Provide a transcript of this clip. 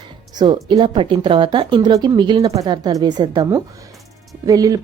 So ఇలా పట్టిన తర్వాత ఇందులోకి మిగిలిన పదార్థాలు వేసేద్దాము. వెల్లుల్లి.